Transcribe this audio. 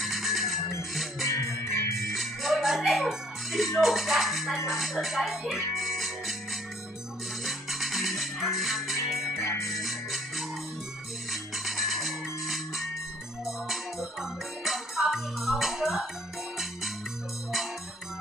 Người bạn đi luôn cả ta nhắm lên cái gì?